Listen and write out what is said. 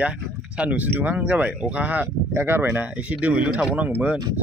सान्दुंसो दुंहां जाबाय, अखा हाया गारबायना, एसे दोमैलु थाबावनांगौमोन।